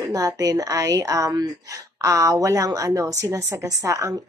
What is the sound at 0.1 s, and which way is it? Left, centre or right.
A woman's voice, right.